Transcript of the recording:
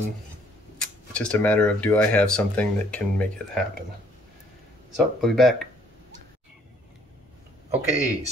It's just a matter of, do I have something that can make it happen? So, we'll be back. Okay,